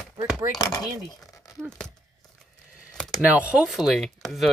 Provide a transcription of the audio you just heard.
Brick breaking candy. Now, hopefully, the